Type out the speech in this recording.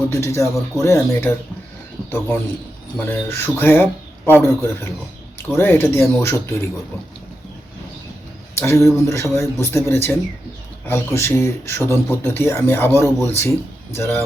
পদ্ধতিটা আবার করে আমি এটার তখন মানে শুকায়া পাউডার করে ফেলবো, করে এটা দিয়ে আমি ঔষধ তৈরি করব। আশা করি বন্ধুরা সবাই বুঝতে পেরেছেন আলকষি শোধন পদ্ধতি। আমি আবারও বলছি, যারা